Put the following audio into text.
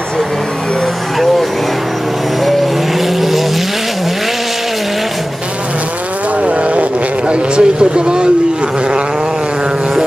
Dai 100 cavalli.